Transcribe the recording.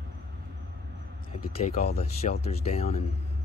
Had to take all the shelters down and